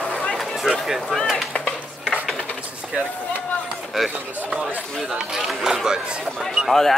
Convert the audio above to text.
It's okay, it's okay. This is character. Hey. The smallest whale Whale bites. هذا.